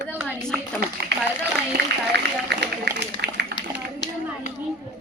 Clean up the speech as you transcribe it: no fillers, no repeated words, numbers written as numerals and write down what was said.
மருதமணியின் தலைவியாக போற்றது. மருதமணியின்.